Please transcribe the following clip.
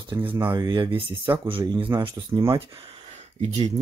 Просто не знаю, я весь иссяк уже и не знаю, что снимать. Идей.